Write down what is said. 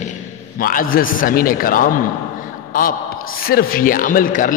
मुअज़्ज़ज़ सामीन कराम, आप सिर्फ ये अमल कर।